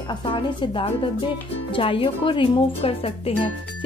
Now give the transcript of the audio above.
आसानी से दाग धब्बे, झाइयों को रिमूव कर सकते हैं।